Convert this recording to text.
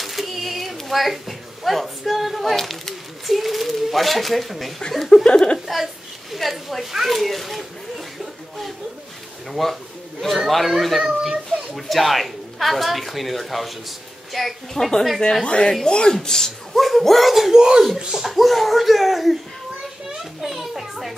Teamwork. What's gonna work? Teamwork. Why is she taping me? You guys look like idiots. You know what? There's a lot of women that would die for us to be cleaning their couches. Jared, can you fix their tent, please? Wipes! Where are the wipes? Where are they? Can you fix their